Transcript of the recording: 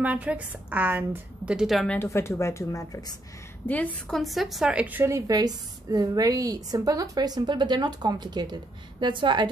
Matrix and the determinant of a 2 by 2 matrix. These concepts are actually very, very simple, not very simple, but they're not complicated. That's why I